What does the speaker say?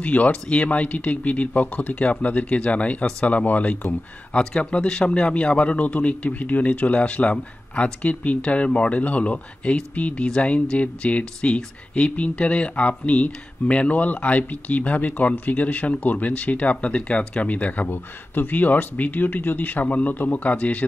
Viewers, MIT take বিডির পক্ষ থেকে আপনাদেরকে জানাই আসসালামু আলাইকুম। আজকে আপনাদের সামনে আমি আবারও নতুন একটি ভিডিও নিয়ে চলে আসলাম। আজকের প্রিন্টারের মডেল হলো HP DesignJet Z6। এই প্রিন্টারে আপনি ম্যানুয়াল আইপি কিভাবে কনফিগারেশন করবেন সেটা আপনাদেরকে আজকে আমি দেখাবো। তো ভিউয়ার্স, ভিডিওটি যদি সামান্যতম কাজে এসে